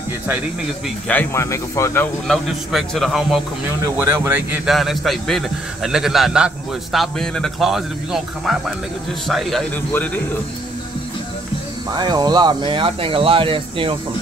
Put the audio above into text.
Get tight. These niggas be gay, my nigga. For no disrespect to the homo community or whatever they get down, that's their business. A nigga not knocking, but stop being in the closet. If you gonna come out, my nigga, just say, hey, this what it is. I ain't gonna lie, man. I think a lot of that stems from